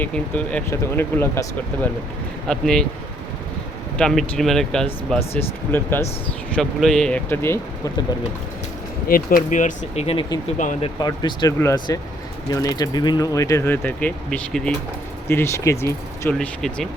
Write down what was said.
কিন্তু একসাথে অনেকগুলো কাজ করতে পারবেন। আপনি টামি ট্রিমারের কাজ বা চেস্ট ফুলের কাজ সবগুলোই একটা দিয়েই করতে পারবেন। এরপর ভিউয়ার্স, এখানে কিন্তু আমাদের পাওয়ার টুইস্টারগুলো আছে, যেমন এটা বিভিন্ন ওয়েটের হয়ে থাকে, 20 KG, 30 KG, 40 KG.